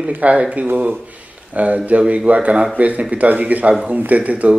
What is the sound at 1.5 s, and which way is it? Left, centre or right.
A man's voice, right.